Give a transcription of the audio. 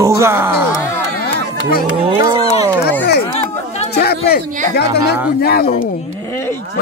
¡Oga! ¡Oh! Chepe, ya tenés cuñado.